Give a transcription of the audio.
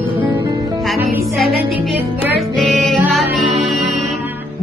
Happy 75th birthday, Mommy!